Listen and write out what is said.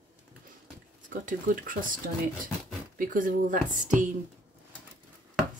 It's got a good crust on it because of all that steam.